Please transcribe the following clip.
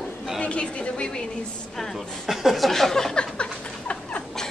I think he did a wee-wee in his pants.